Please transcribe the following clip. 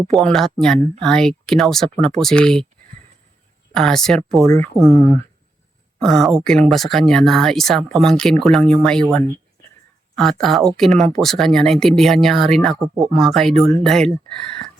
Po ang lahat niyan ay kinausap ko na po si Sir Paul kung okay lang ba sa kanya na isang pamangkin ko lang yung maiwan. At okay naman po sa kanya, naintindihan niya rin ako po, mga kaidol, dahil